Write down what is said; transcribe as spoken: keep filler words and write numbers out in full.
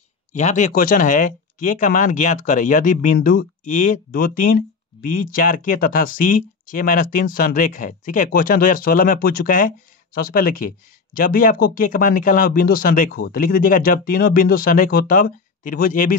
यहाँ पे क्वेश्चन है के का मान ज्ञात करें यदि बिंदु ए दो तीन, बी चार के तथा सी छः माइनस तीन संरेख है। ठीक है, क्वेश्चन दो हज़ार सोलह में पूछ चुका है। सबसे पहले देखिए, जब भी आपको के का मान निकालना हो बिंदु संरेख हो तो लिख दीजिएगा जब तीनों बिंदु संरेख हो तब त्रिभुज ए बी।